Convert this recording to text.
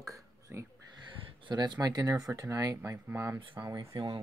See? So that's my dinner for tonight. My mom's finally feeling